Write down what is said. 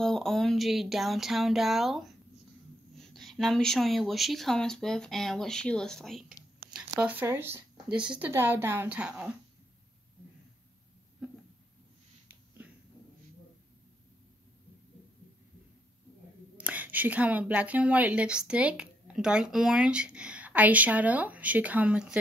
OMG Downtown doll. And I'm be showing you what she comes with and what she looks like. But first, this is the doll Downtown. She comes with black and white lipstick, dark orange eyeshadow. She comes with